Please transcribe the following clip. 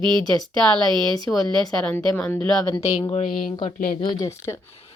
ఇవి జస్ట్ అలా వేసి వదిలేశారు అంతే, మందులు అవంతా ఏం కొట్టలేదు. జస్ట్.